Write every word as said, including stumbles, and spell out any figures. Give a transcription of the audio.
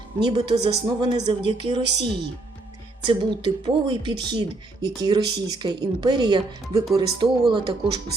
Нібито засноване завдяки Росії. Це був типовий підхід, який Російська імперія використовувала також у.